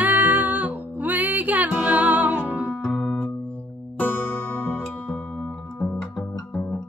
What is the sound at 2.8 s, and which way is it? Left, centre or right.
Music, left.